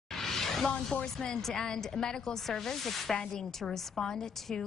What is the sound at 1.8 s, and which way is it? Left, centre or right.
Speech, left.